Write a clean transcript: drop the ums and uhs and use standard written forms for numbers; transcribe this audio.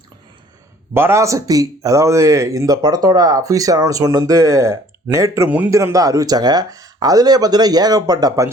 பராசக்தி, அதாவது இந்த படத்தோட அஃபீஷியல் அனௌன்ஸ்மெண்ட் வந்து நேற்று முன்தினம் தான் அறிவித்தாங்க. அதிலே பார்த்தீங்கன்னா ஏகப்பட்ட.